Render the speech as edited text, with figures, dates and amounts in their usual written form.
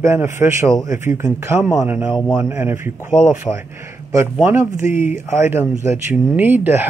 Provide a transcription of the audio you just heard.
Beneficial if you can come on an L1 and if you qualify. But one of the items that you need to